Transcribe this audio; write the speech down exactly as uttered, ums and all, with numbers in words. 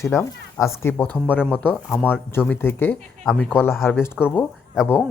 ছিলাম আজকে প্রথমবারের মতো আমার জমি থেকে আমি কলা হারভেস্ট করব এবং।